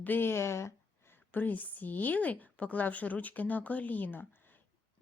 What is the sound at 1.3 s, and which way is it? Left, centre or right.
A woman's voice, left.